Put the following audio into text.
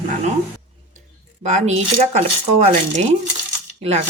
బాగా నీట్గా కలుపుకోవాలండి ఇలాగా.